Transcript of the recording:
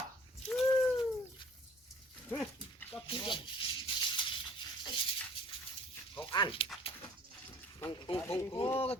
Không ăn. Không, không, không, không.